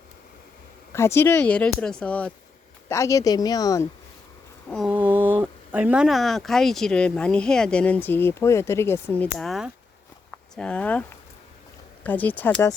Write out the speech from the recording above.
가지를 예를 들어서 따게 되면 얼마나 가위질을 많이 해야 되는지 보여드리겠습니다. 자, 가지 찾아서.